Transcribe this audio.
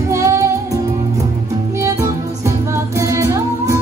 El miedo nos invadirá.